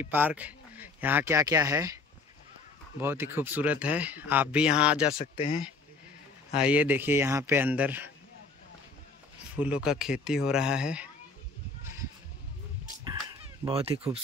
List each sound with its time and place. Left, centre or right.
0.0 s speech: centre
3.0 s speech: centre
5.1 s speech: centre
6.5 s speech: centre
9.6 s speech: centre
13.0 s a sound: centre